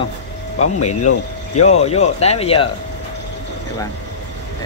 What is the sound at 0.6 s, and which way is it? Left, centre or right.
Speech, left.